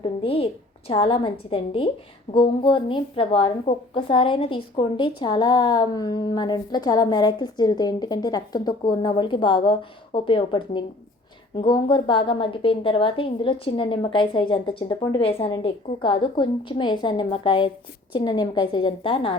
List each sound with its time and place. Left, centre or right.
0.0 s a woman's voice: left